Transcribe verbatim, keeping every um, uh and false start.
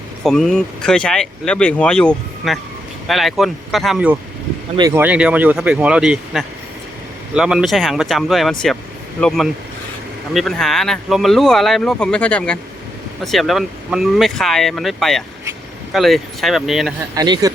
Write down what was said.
ผมเคยใช้แล้วเบรกหัวอยู่นะ หลายๆคนก็ทำอยู่ มันเบรกหัวอย่างเดียวมาอยู่ถ้าเบรกหัวเราดีนะ แล้วมันไม่ใช่หางประจำด้วยมันเสียบลมมัน มีปัญหานะลมมันรั่วอะไรไม่รู้ผมไม่เข้าใจเหมือนกัน มันเสียบแล้วมันมันไม่คลายมันไม่ไปอ่ะ ก็เลยใช้แบบนี้นะฮะอันนี้คือ